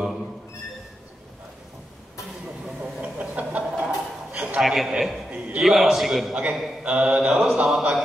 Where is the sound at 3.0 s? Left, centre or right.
Right.